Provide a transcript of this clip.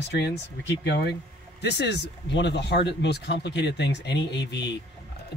Pedestrians, we keep going. This is one of the hardest, most complicated things any AV